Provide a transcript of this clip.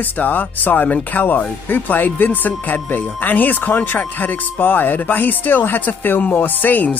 Star Simon Callow, who played Vincent Cadby, and his contract had expired, but he still had to film more scenes.